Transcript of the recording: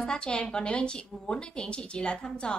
Sát cho em. Còn nếu anh chị muốn thì anh chị chỉ là thăm dò.